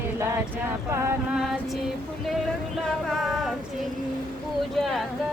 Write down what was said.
बेलाच्या पानाची, फुले गुलाबाची पूजा.